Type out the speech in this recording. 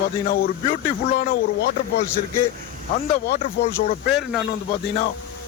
பார்த்தீங்கன்னா ஒரு பியூட்டிஃபுல்லான ஒரு வாட்டர் ஃபால்ஸ் இருக்குது. அந்த வாட்டர் ஃபால்ஸோட பேர் என்னன்னு வந்து பார்த்தீங்கன்னா